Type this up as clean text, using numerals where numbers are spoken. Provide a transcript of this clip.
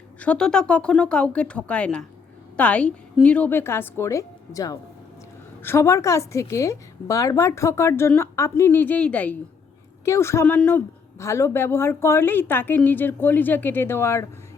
সততা কখনো কাউকে ঠকায় না, তাই নীরবে কাজ করে যাও। সবার কাছ থেকে বারবার ঠকার জন্য আপনি নিজেই দায়ী। কেউ সামান্য ভালো ব্যবহার করলেই তাকে নিজের কলিজা কেটে দেওয়ার।